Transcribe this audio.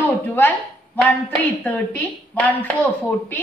2 12, 1 3 13, 1 4 14.